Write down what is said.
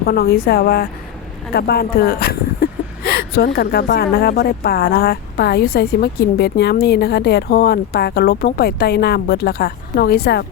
เพราะน้องอีสาว่ากลับบ้านเถอะ สวนกันกลับบ้านนะคะบ่ได้ปลานะคะปลาอยู่ใส่สิมากินเบ็ดยามนี้นะคะแดดร้อนปลาก็ลบลงไปใต้น้ำเบิดละค่ะน้องอีสา